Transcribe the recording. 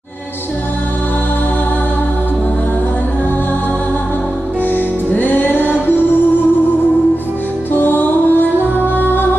והגוף.